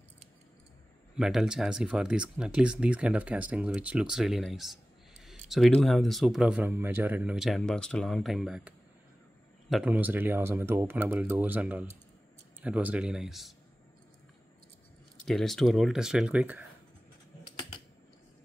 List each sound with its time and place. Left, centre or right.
1.1 s speech: centre
15.2 s speech: centre
17.5 s typing: centre